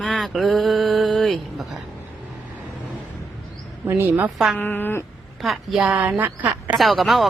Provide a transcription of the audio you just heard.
มากเลยบ่ค่ะ มื้อนี้มาฟังพญานาคเจ้าก็มาออก